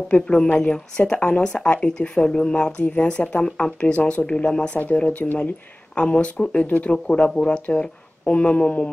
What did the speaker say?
Au peuple malien. Cette annonce a été faite le mardi 20 septembre en présence de l'ambassadeur du Mali à Moscou et d'autres collaborateurs au même moment.